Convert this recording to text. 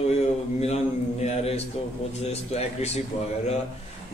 यो मिलन यार यस्तो कोच यस्तो एग्रेसिभ भएर।